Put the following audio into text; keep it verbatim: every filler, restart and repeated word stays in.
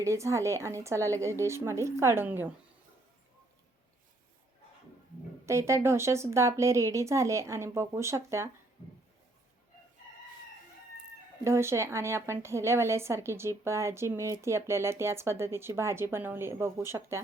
Ready झाले आणि चला लगेच डिशमध्ये काढून घेऊ. तर इथं डोसेसुद्धा आपले रेडी झाले आणि बघू शकता डोसे आणि आपण ठेलेवाल्यासारखी जी भाजी मिळते आपल्याला त्याच पद्धतीची भाजी बनवली, बघू शकता.